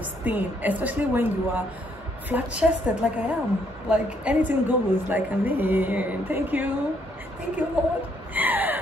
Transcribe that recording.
Thin, especially when you are flat chested like I am. Like anything goes. Like, I mean, thank you, Lord.